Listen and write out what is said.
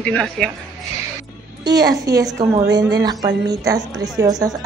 Continuación. Y así es como venden las palmitas preciosas.